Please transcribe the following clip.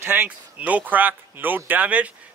Tanks, no crack, no damage.